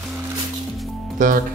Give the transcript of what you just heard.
Так.